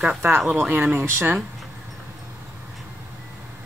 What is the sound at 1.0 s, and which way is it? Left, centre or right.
Speech, right.